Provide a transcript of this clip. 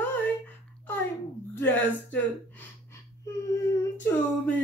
I'm destined to be.